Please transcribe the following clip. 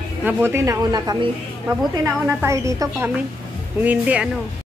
Mabuti na una kami. Mabuti na una tayo dito, kami. Kung hindi, ano.